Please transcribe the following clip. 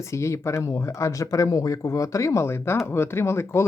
Цієї перемоги. Адже перемогу, яку ви отримали, да, ви отримали.